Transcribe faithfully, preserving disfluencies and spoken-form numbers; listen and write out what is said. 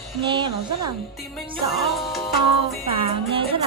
Nghe nó rất là rõ, to và nghe rất là.